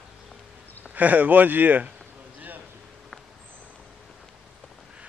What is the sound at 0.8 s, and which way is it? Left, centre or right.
A man's voice, right.